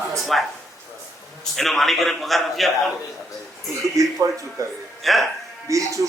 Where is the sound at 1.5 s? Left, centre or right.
Centre.